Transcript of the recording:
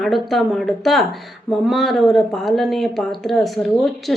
ಮಾಡುತ್ತಾ ಮಾಡುತ್ತಾ ಮಮ್ಮಾರವರ ಪಾಲನೆಯ ಪಾತ್ರ ಸರ್ವೋಚ್ಚ.